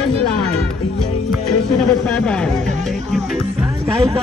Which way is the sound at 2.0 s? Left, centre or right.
Centre.